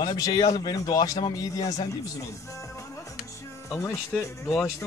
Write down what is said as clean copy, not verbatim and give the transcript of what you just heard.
Bana bir şey yazma, benim doğaçlamam iyi diyen sen değil misin oğlum? Ama işte doğaçlama.